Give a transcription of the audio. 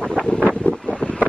(no speech)